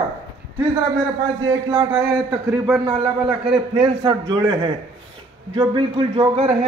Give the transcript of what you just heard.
तीसरा मेरे पास ये एक लाट आया है, तकरीबन अल्लाह भला करे 65 जोड़े हैं जो बिल्कुल जोगर है।